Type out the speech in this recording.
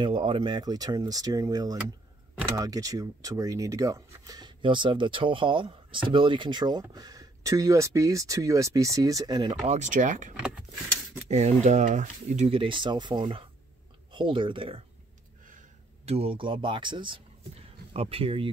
It'll automatically turn the steering wheel and get you to where you need to go. You also have the TowHaul stability control, two USBs, two USB-Cs, and an aux jack. And you do get a cell phone holder there. Dual glove boxes. Up here you